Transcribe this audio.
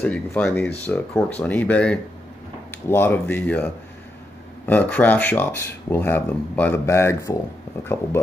You can find these corks on eBay. A lot of the craft shops will have them by the bagful, a couple bucks.